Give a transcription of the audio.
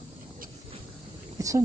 It's